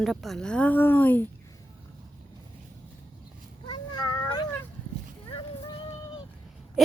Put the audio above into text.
আমরা পালাই।